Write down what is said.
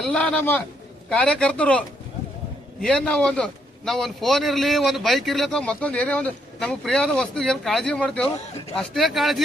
ಎಲ್ಲ ನಮ್ಮ ಕಾರ್ಯಕರ್ತರು ಏನ್ ನಾವೊಂದು ಫೋನ್ ಇರಲಿ, ಒಂದು ಬೈಕ್ ಇರಲಿ ಅಥವಾ ಮತ್ತೊಂದು ಏನೇ ಒಂದು ನಮಗೆ ಪ್ರಿಯವಾದ ವಸ್ತು ಏನು ಕಾಳಜಿ ಮಾಡ್ತೇವೆ, ಅಷ್ಟೇ ಕಾಳಜಿ.